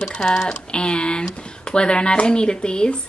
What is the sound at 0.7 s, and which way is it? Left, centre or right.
Speech, left.